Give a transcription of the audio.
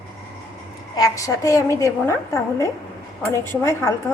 একসাথেই আমি দেব না, তাহলে অনেক সময় হালকা।